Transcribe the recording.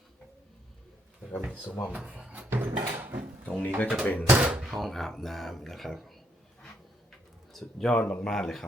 แล้วก็มีส้วม ตรงนี้ก็จะเป็นห้องอาบน้ำนะครับ สุดยอดมาก ๆ เลยครับ